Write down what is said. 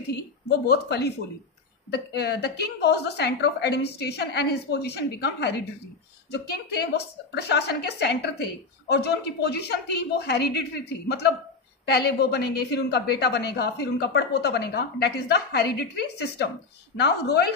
थी वो बहुत फली फूली। The king was the centre of administration and his position become hereditary. जो किंग थे वो प्रशासन के सेंटर थे और जो उनकी पोजीशन थी वो हेरिडिटरी थी, मतलब पहले वो बनेंगे, फिर उनका बेटा बनेगा, फिर उनका पड़पोता बनेगा। That is the hereditary system. Now royal